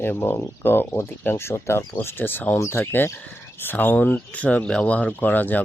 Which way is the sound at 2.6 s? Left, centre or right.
Left.